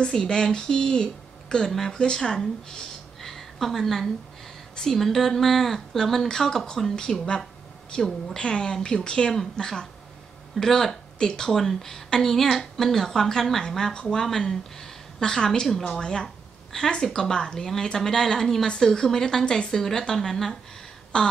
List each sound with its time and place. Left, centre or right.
0.0 s a woman's voice: centre
3.2 s a sound: centre
4.9 s a woman's voice: centre
21.1 s speech: left